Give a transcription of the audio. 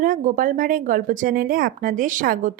গোপাল ভাঁড়ের গল্প চ্যানেলে আপনাদের স্বাগত।